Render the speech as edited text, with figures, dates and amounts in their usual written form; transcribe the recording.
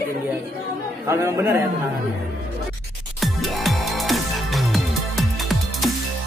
Dia. Kalau memang benar ya tunangan.